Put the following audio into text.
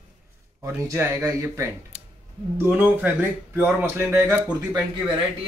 और नीचे आएगा ये पैंट। दोनों fabric pure muslin रहेगा। कुर्ती पैंट की वैरायटी।